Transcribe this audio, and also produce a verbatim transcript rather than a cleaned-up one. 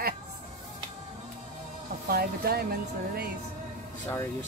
A five of diamonds and an ace. Sorry, you're.